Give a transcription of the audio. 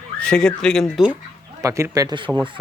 সেক্ষেত্রে কিন্তু পাখির পেটের সমস্যা।